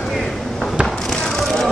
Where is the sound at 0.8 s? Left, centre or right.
Centre.